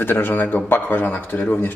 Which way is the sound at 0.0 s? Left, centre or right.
Left.